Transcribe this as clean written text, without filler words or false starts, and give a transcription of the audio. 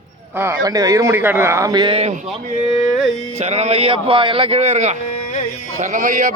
வண்டி இருமுடி காட்டுங்க. ஆமியே சரணமையப்பா. எல்லாம் கீழே இருங்க. சரணமையப்பா.